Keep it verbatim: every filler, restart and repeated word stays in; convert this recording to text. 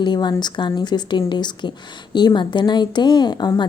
Once కానీ fifteen డేస్కి. ఈ మధ్యన అయితే.